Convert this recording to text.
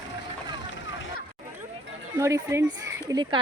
ನೋಡಿ ಫ್ರೆಂಡ್ಸ್, ಇಲ್ಲಿ.